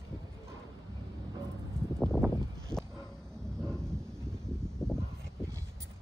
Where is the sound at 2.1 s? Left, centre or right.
Centre.